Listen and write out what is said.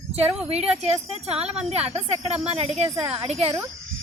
చెరువు వీడియో చేస్తే చాలా మంది అడ్రస్ ఎక్కడమ్మా అని అడిగారు.